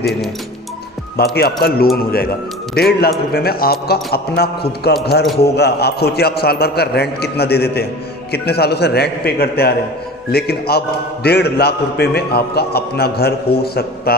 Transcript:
देने हैं, बाकी आपका लोन हो जाएगा। 1.5 लाख रुपए में आपका अपना खुद का घर होगा। आप सोचिए, आप साल भर का रेंट कितना दे देते हैं, कितने सालों से रेंट पे करते आ रहे हैं, लेकिन अब 1.5 लाख रुपए में आपका अपना घर हो सकता।